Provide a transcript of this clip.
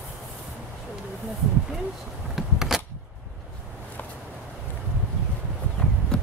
Make sure there's nothing pinched.